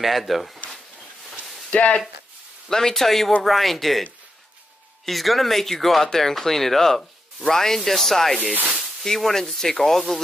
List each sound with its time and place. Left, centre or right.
0.0 s speech: centre
1.7 s speech: left
2.7 s speech: centre
5.0 s speech: centre